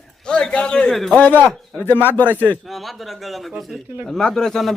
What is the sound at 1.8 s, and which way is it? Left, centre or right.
Speech, left.